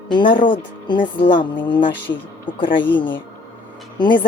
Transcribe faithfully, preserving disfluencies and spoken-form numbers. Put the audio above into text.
Народ незламний в нашій Україні. Не.